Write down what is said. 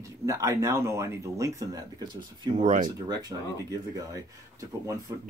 I now know I need to lengthen that because there's a few more bits of direction I need to give the guy to put one foot.